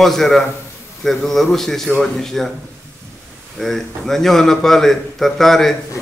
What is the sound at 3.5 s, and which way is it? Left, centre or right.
A man's voice, centre.